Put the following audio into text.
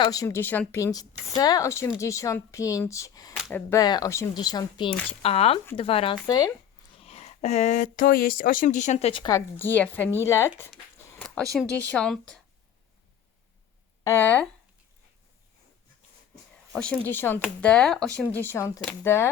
85C, 85B, 85A, dwa razy. To jest 80 G Femilet, 80 E, 80D, 80D.